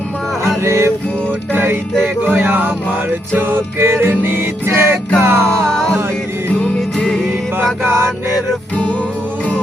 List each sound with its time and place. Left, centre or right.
0.4 s music: right
1.5 s music: right
2.2 s a sound: right
3.3 s music: right
5.5 s music: centre
7.0 s music: centre
7.8 s mantra: right